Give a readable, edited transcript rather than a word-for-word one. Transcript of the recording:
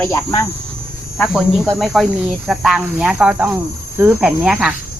ประหยัดมั่ง ถ้าคนยิ่งก็ไม่ค่อยมีสตังค์เนี้ยก็ต้องซื้อแผ่นเนี้ยค่ะ